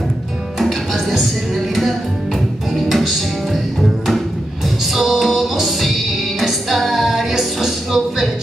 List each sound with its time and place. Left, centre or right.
0.6 s music: centre
2.7 s music: centre
4.9 s music: centre